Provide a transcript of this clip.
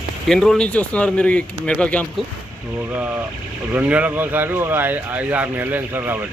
ఎన్ని రోజుల నుంచి వస్తున్నారు మీరు ఈ మెడికల్ క్యాంప్కు? ఒక 2 నెలలకు ఒకసారి, ఒక 5-6 నెలలు అయింది సార్ రాబట్టి.